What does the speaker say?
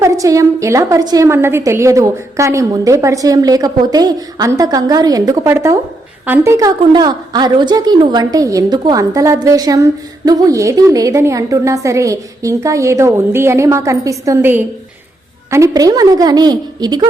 పరిచయం ఎలా పరిచయం అన్నది తెలియదు, కానీ ముందే పరిచయం లేకపోతే అంత కంగారు ఎందుకు పడతావు? అంతేకాకుండా ఆ రోజాకి నువ్వంటే ఎందుకు అంతలా ద్వేషం? నువ్వు ఏదీ లేదని అంటున్నా సరే ఇంకా ఏదో ఉంది అనే మాకనిపిస్తుంది అని ప్రేమ అనగానే, ఇదిగో.